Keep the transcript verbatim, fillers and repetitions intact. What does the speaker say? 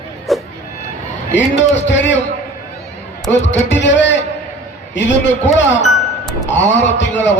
Indoor stadium ಇವತ್ತು ಕಟ್ಟಿದ್ದೇವೆ. ಇದನ್ನು ಕೂಡ ಆರು ತಿಂಗಳ.